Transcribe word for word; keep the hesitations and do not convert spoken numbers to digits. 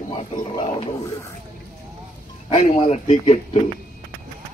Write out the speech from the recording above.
మాటలు రావడం లేదు. ఆయన మళ్ళీ టికెట్.